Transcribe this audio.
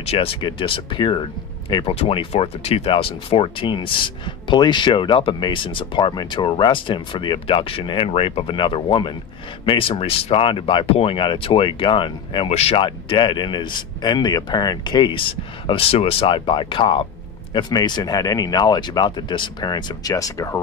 Jessica disappeared. April 24th of 2014, police showed up at Mason's apartment to arrest him for the abduction and rape of another woman. Mason responded by pulling out a toy gun and was shot dead in the apparent case of suicide by cop. If Mason had any knowledge about the disappearance of Jessica